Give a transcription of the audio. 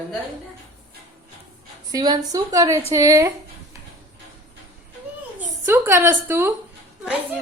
શિવાન શું કરે છે? શું કરસ તું?